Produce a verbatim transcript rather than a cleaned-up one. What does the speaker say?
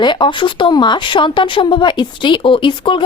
অসুস্থ মা, সন্তান সম্ভবা স্ত্রী ও স্কুল।